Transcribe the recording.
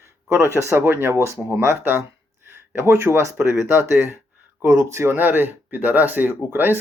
Короче, сьогодні 8 марта. Я хочу вас привітати, корупціонери, підараси.